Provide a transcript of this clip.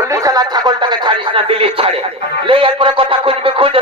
বললি শালা ছাগলটাকে ছাড়িস না, দিলিস ছাড়ে। লে এরপরে কথা খুঁজবে খুঁজে।